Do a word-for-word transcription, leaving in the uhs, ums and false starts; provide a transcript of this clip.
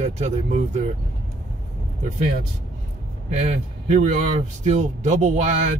Until they move their, their fence. And here we are, still double wide.